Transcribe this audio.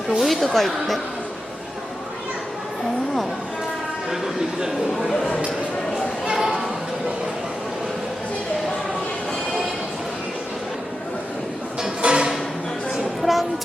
로이드가 있네. 아. 프랑스.